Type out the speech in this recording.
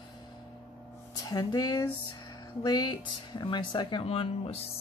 10 days late, and my second one was